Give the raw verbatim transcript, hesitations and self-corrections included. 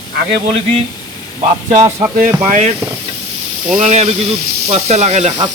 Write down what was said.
আগে বলে দিই, বাচ্চার সাথে মায়ের ওলানে আমি কিন্তু বাচ্চা লাগাইলে হাত।